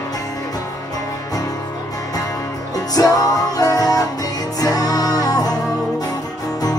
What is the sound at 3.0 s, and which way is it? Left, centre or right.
Music, left.